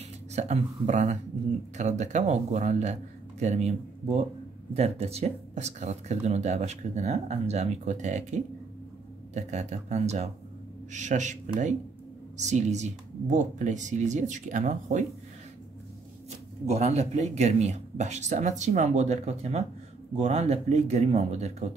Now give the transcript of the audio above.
سە ئەم بڕانە کەڕەت دەکەمەوە، گۆڕان لە گەرمیم بۆ دەردەچێت. بەس کەڕەتکردن و دابەشکردنە، ئەنجامی کۆتایەکەی دەکاتە 56 پلەی سیلیزی. بۆ پلەی سیلیزیە؟ چونکی ئەمە خۆی گۆڕان لە پلەی گەرمیە. باش، ئێستا ئەمە چیمان بۆ دەرکەوت؟ ئێمە گۆڕان لە پلەی گەرمیمان بۆ دەرکەوت.